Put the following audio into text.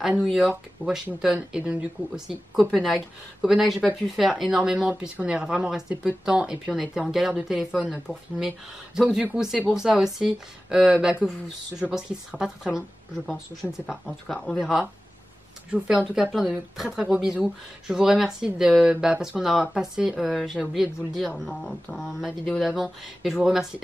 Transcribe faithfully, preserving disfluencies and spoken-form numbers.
À New York, Washington et donc du coup aussi Copenhague. Copenhague, j'ai pas pu faire énormément puisqu'on est vraiment resté peu de temps et puis on a été en galère de téléphone pour filmer. Donc du coup c'est pour ça aussi euh, bah, que vous, je pense qu'il sera pas très très long, je pense, je ne sais pas, en tout cas on verra. Je vous fais en tout cas plein de très très gros bisous. Je vous remercie de, bah, parce qu'on a passé, euh, j'ai oublié de vous le dire dans, dans ma vidéo d'avant, mais je vous remercie.